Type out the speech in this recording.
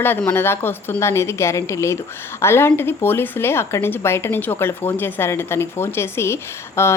అది మన దాకా వస్తుందా అనేది గ్యారంటీ లేదు. అలాంటిది పోలీసులే అక్కడి నుంచి బయట నుంచి ఒకళ్ళు ఫోన్ చేశారని తనకి ఫోన్ చేసి.